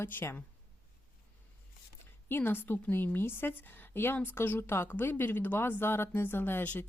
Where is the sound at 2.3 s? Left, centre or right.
Left.